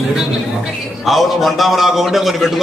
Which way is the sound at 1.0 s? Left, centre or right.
Centre.